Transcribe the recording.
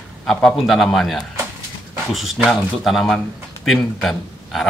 Apapun tanamannya, khususnya untuk tanaman tin dan arang.